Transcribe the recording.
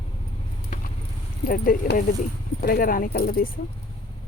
రెడ్ది ఇప్పుడేగా రాణి కలర్ తీసాం.